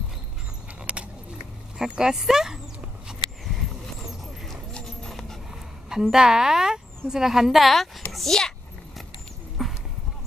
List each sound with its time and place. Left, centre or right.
0.9 s keys jangling: right
1.8 s speech: centre
5.9 s a woman's voice: centre
8.1 s a sound: centre
9.6 s clip-clop: centre